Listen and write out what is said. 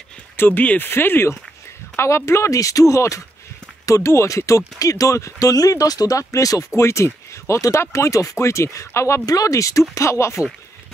To be a failure. Our blood is too hot to do what? To lead us to that place of quitting or to that point of quitting. Our blood is too powerful.